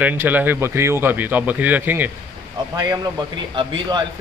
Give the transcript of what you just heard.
Trend चला है बकरियों का भी, तो आप बकरी रखेंगे? अब भाई हम लोग बकरी अभी तो हाल।